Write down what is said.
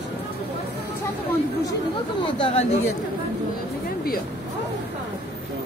چند تا باند پوشی نگاه کن حداقل دیگه. می‌گم بیا.